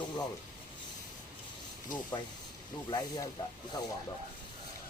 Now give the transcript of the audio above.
ลงร่อง ลูบไปลูบหลายเทื่อก็มันก็ออกดอก